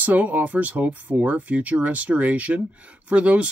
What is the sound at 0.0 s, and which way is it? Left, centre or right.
Speech, right.